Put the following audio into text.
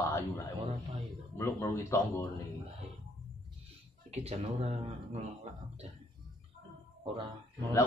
Payu lah. Ora payu. Meluk-meluki tanggane. Lah iya. Iki jan ora ngelak jan. Ora. Lah.